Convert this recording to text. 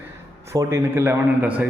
14க்கு 11 என்ற சைஸ்.